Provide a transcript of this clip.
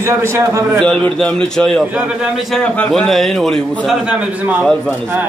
Güzel bir şey yapabilirim. Güzel bir demli çay yapalım. Güzel bir demli çay yapalım. Bu neyin oluyor bu? Bu halifemiz bizim abi. Halifeniz.